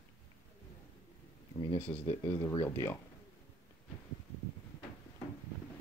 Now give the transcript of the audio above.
I mean, this is the real deal.